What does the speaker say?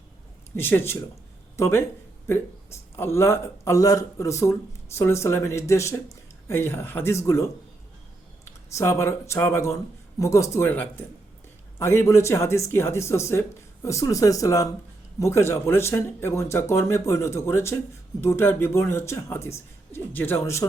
নিষেধ ছিল। তবে আল্লাহর রসুল সাল্লাল্লাহু আলাইহি সাল্লামের নির্দেশে এই হাদিসগুলো সাহাবাগণ মুখস্থ করে রাখতেন। আগেই বলেছি হাদিস কি। হাদিস হচ্ছে রসুল সাল্লাল্লাহু আলাইহি সাল্লাম মুখে যা বলেছেন এবং যা কর্মে পরিণত করেছেন, দুটার বিবরণী হচ্ছে হাদিস, যেটা অনুসরণ।